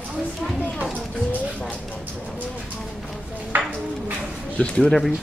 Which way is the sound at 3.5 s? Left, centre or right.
Right.